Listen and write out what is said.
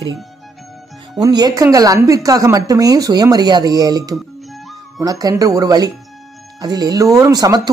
உன் ஏக்கங்கள் அன்பிற்காக மட்டுமே சுயமரியாதையை அளிக்கும். உனக்கென்று ஒரு வழி, அதில் எல்லோரும் சமத்துவ.